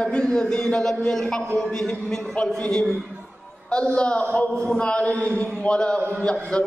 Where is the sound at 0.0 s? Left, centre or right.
Centre.